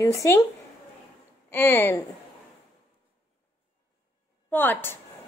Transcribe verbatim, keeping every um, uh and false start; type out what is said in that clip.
Using an. Pot.